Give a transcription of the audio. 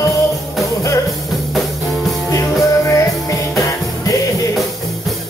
Hurt. You worry me night and day.